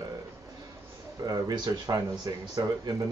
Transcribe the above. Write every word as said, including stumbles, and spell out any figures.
uh, research financing. So in the